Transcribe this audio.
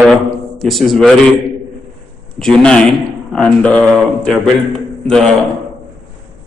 This is very genuine, and they have built the